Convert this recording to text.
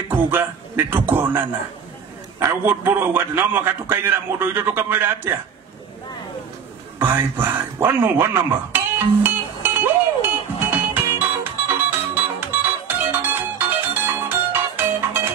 Kuga nĩ tukonana. Na ũguo mbũrũ auga atĩ no mũhaka tũkainĩra mũndũ witũ tũkamwĩra atĩa? Bye bye. One more, one number.